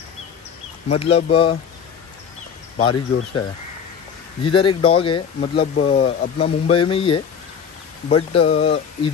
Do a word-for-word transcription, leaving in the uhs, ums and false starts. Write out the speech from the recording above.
मतलब बारिश जोर से है। जिधर एक डॉग है, मतलब अपना मुंबई में ही है, बट।